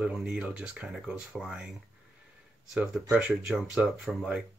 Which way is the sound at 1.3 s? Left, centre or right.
Centre.